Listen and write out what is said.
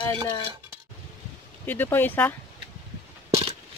Na. Dito pang isa.